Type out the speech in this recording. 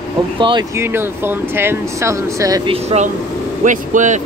On 5 Union Thames Southern service from West Worthing.